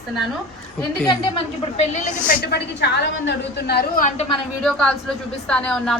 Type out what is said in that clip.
ఇస్తున్నాను. ఎందుకంటే మనకి ఇప్పుడు పెళ్లిళ్ళకి పెట్టుబడికి చాలా మంది అడుగుతున్నారు. అంటే మనం వీడియో కాల్స్ లో చూపిస్తానే ఉన్నాము.